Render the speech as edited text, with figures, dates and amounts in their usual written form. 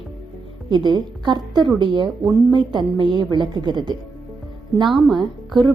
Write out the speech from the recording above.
இது கர்த்தருடைய உண்மை தன்மையை விளக்குகிறது. நாம.